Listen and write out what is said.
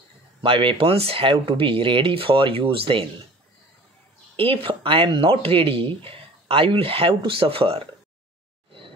My weapons have to be ready for use then. If I am not ready, I will have to suffer.